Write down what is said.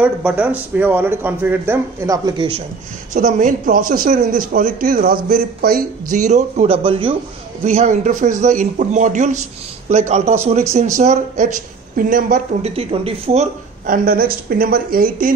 Buttons, we have already configured them in the application. So the main processor in this project is Raspberry Pi Zero 2W. We have interfaced the input modules like ultrasonic sensor at pin number 23, 24 and the next pin number 18.